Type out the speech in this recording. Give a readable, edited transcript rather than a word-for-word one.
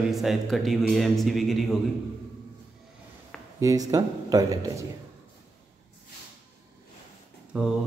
अभी शायद कटी हुई है, MCB गिरी होगी। ये इसका टॉयलेट है जी। तो।